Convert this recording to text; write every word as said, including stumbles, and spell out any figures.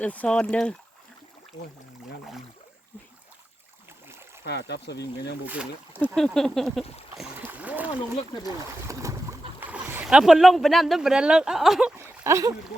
ซ้อนเด้อ โอ้ยแล้ว ถ้าจับสวิงก็ยังบ่เป็นเลย โอ้ลงลึกแท้บ่ เอาผลลงไปน้ำเด้อบ่ได้เลิกเอาเอาเอา